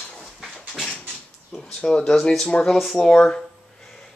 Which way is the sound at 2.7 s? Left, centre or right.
Centre.